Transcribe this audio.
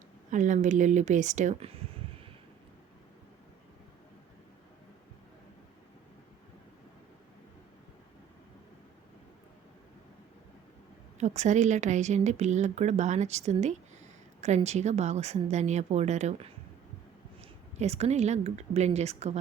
అల్లం వెల్లుల్లి పేస్ట్, ఒకసారి ఇలా ట్రై చేయండి, పిల్లలకు కూడా బాగా నచ్చుతుంది, క్రంచీగా బాగా వస్తుంది. ధనియా పౌడరు వేసుకొని ఇలా బ్లెండ్ చేసుకోవాలి.